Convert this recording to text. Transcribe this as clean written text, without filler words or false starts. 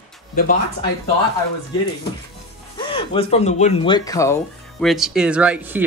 The box I thought I was getting was from the Wooden Wick Co., which is right here.